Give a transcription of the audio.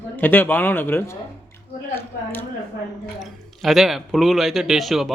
అయితే బాగానే ఉన్నాయి ఫ్రెండ్స్. అయితే పునుగులు అయితే టేస్ట్గా.